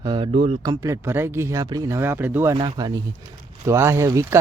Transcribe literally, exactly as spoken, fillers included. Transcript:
ડોલ complete ભરાઈ ગઈ છે આપણી ને હવે આપણે દવા નાખવાની છે. તો આ છે વિકાસ.